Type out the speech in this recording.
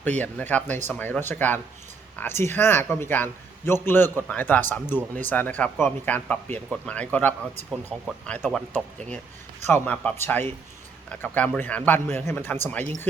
เปลี่ยนนะครับในสมัยรัชกาล ที่ 5 ก็มีการยกเลิกกฎหมายตราสามดวงนี้ซะนะครับ ก็มีการปรับเปลี่ยนกฎหมายก็รับเอาอิทธิพลของกฎหมายตะวันตกอย่างเงี้ยเข้ามาปรับใช้ กับการบริหารบ้านเมืองให้มันทันสมัยยิ่งขึ้น